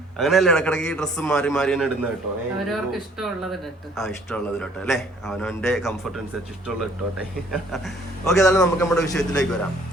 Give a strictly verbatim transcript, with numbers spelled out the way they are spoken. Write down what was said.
അങ്ങനെയല്ല, ഇടക്കിടക്ക് ഈ ഡ്രസ്സ് മാറി മാറി തന്നെ ഇടുന്നത് കേട്ടോ. ഏ, അവരവർക്ക് ഇഷ്ടമുള്ളത് ഇട്ട്. ആ, ഇഷ്ടമുള്ളത് കേട്ടോ അല്ലേ? അവനവന്റെ കംഫർട്ട് അനുസരിച്ച് ഇഷ്ടമുള്ളത് ഇട്ടോട്ടെ. ഓക്കെ, എന്നാലും നമുക്ക് നമ്മുടെ വിഷയത്തിലേക്ക് വരാം.